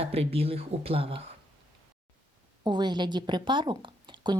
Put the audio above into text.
При білих уплавах. У вигляді припарок.